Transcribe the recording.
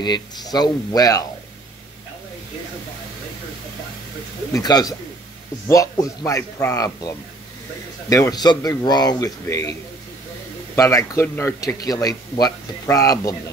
It so well. Because what was my problem? There was something wrong with me, but I couldn't articulate what the problem